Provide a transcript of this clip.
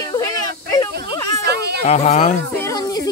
Ajá. Pero ni